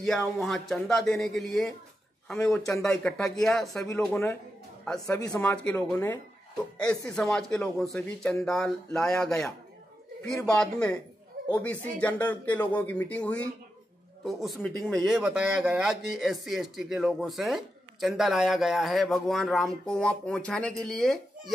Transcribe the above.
या वहाँ चंदा देने के लिए हमें वो चंदा इकट्ठा किया सभी लोगों ने, सभी समाज के लोगों ने। तो एससी समाज के लोगों से भी चंदा लाया गया। फिर बाद में ओबीसी जनरल के लोगों की मीटिंग हुई, तो उस मीटिंग में ये बताया गया कि एससी एसटी के लोगों से चंदा लाया गया है भगवान राम को वहाँ पहुँचाने के लिए।